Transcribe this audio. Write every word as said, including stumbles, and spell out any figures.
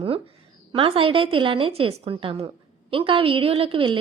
మా సైడ్ అయితే ఇలానే చేసుకుంటాము. ఇంకా వీడియోలోకి వెళ్ళే.